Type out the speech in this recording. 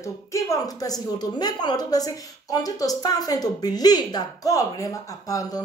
To give one or two person hope, to make one or two person continue to stand firm, to believe that God will never abandon.